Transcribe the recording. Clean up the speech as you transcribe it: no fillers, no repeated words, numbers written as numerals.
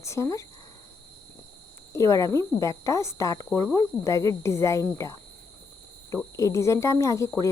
আমার। এবার আমি ব্যাগটা স্টার্ট করব, ব্যাগের ডিজাইনটা। তো এই ডিজাইনটা আমি আগে করে।